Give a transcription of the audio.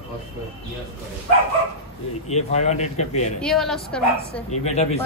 ये 500 का पेयर है। ये वाला ऑस्कर मस्त है। ये बेटा भी।